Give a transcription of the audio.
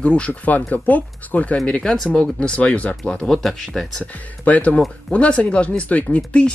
Игрушек Funko Pop, сколько американцы могут на свою зарплату. Вот так считается. Поэтому у нас они должны стоить не тысячи.